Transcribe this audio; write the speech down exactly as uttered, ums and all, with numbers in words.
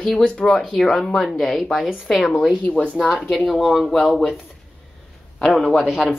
He was brought here on Monday by his family. He was not getting along well with, I don't know why they had him.